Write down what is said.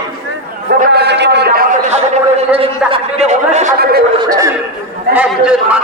গোটা জীবন জামাতের সাথে করেছেন, তাকবীরে উলার সাথে করেছেন। একজন।